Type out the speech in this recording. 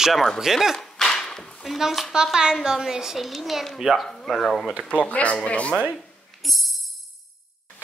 Jij mag beginnen. En dan is papa en dan is Celine. En dan Ja, dan gaan we met de klok gaan we dan mee.